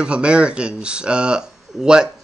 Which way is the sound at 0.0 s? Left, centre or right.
Centre.